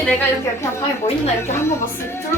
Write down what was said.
내가 이렇게 그냥 방에 뭐 있나 이렇게 한번 봤을.